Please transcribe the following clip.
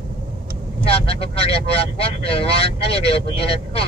Cath Echo Cardiac Arrest, Weston and Lawrence, any available units, call.